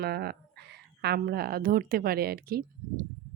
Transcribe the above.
না আমরা ধরতে পারে আর কি।